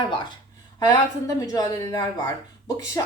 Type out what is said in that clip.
Var. Hayatında mücadeleler var. Bu kişi